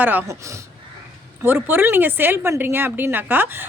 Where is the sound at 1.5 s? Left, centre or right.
Right.